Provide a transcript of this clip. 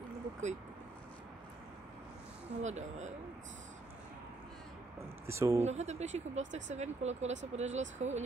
Nebo Kuiper. Hlodavec. Ty jsou. V mnoha teplejších oblastech severní polokoule se podařilo z chovu.